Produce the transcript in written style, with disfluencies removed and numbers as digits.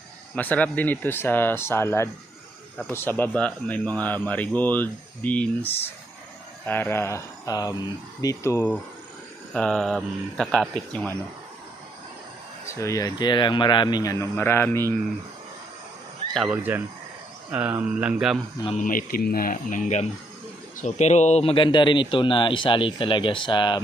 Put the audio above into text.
Masarap din ito sa salad. Tapos sa baba may mga marigold, beans para dito kakapit yung ano. So yan, kaya lang maraming ano, maraming tawag dyan, langgam, mga mamaitim na langgam. So pero maganda rin ito na isali talaga sa